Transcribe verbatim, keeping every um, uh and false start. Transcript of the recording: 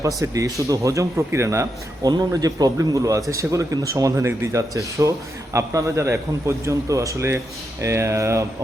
Capacity শুধু হজম প্রক্রিয়া না, অন্য অন্য যে প্রবলেমগুলো আছে সেগুলো কিন্তু সমাধানের দিকে যাচ্ছে। সো আপনারা যারা এখন পর্যন্ত আসলে।